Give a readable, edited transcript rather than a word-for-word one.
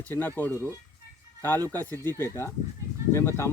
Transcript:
చిన్న కోడూరు, తాలూకా సిద్దిపేట. మేము.